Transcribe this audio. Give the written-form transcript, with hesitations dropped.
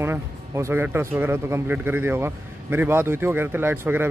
हो सके ट्रस वगैरह तो कंप्लीट कर ही दिया होगा। मेरी बात हुई थी, वो कह रहे थे लाइट्स वगैरह।